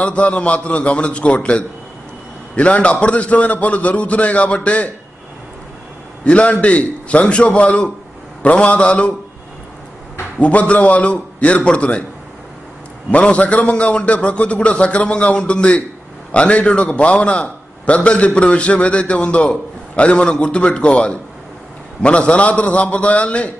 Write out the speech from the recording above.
అనర్థాలను మాత్రం గమనించుకోవట్లేదు. ఇలాంటి అప్రదిష్టమైన పనులు జరుగుతున్నాయి కాబట్టే ఇలాంటి సంక్షోభాలు, ప్రమాదాలు, ఉపద్రవాలు ఏర్పడుతున్నాయి. మనం సక్రమంగా ఉంటే ప్రకృతి కూడా సక్రమంగా ఉంటుంది అనేటువంటి ఒక భావన పెద్దలు చెప్పిన విషయం ఏదైతే ఉందో అది మనం గుర్తుపెట్టుకోవాలి. మన సనాతన సాంప్రదాయాల్ని.